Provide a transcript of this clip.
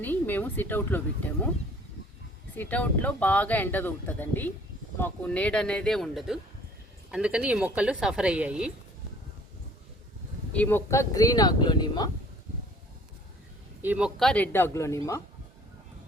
మేము సిట్అవుట్లో పెట్టాము. సిట్అవుట్లో బాగా ఎండ తగులుతుందండి, మాకు నీడ అనేదే ఉండదు. అందుకని ఈ మొక్కలు సఫర్ అయ్యాయి. ఈ మొక్క గ్రీన్ ఆగ్లోనిమా, ఈ మొక్క రెడ్ ఆగ్లోనిమా.